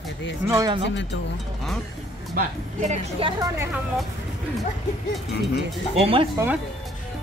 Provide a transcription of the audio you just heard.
No, ya no. Sí me antojó. Va. ¿Quieres chicharrones, amor? ¿Cómo es? ¿Cómo es?